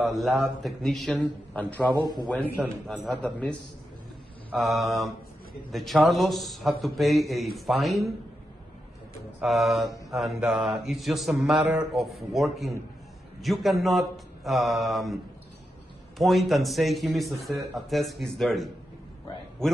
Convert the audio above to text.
Lab technician and travel who went and had that miss. The Charlos have to pay a fine. And it's just a matter of working. You cannot point and say he missed a test, he's dirty. Right. We